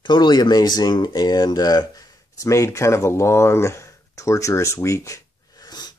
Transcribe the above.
Totally amazing, and it's made kind of a long, torturous week.